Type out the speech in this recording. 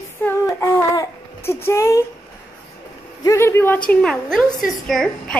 So, today you're going to be watching my little sister,